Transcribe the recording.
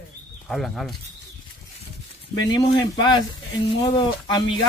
Hablan, hablan. Venimos en paz, en modo amigable.